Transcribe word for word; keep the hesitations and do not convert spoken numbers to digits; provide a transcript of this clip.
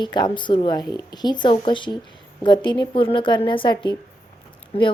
काम सुरू आहे. ही चौकशी गतीने पूर्ण करण्यासाठी.